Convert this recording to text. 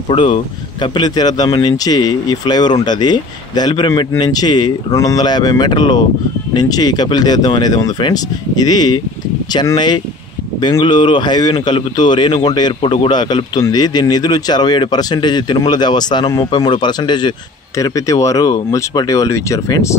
ఇప్పుడు కపిల తీర్థం నుంచి ఈ ఫ్లైఓవర్ ఉంటుంది. ఇది అలిపిరిమెట్టు నుంచి 250 మీటర్లు నుంచి కపిల తీర్థం అనేది ఉంది ఫ్రెండ్స్. ఇది చెన్నై బెంగళూరు హైవేను కలుపుతూ రేణిగుంట ఎయిర్పోర్ట్ కూడా కలుపుతుంది. దీని నిధులు వచ్చి 67% తిరుమల దేవస్థానం, 33% తిరుపతి వారు మున్సిపాలిటీ వాళ్ళు ఇచ్చారు ఫ్రెండ్స్.